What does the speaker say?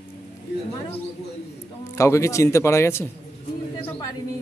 কাউকে কি চিনতে পারা গেছে? চিনতে তো পারিনি।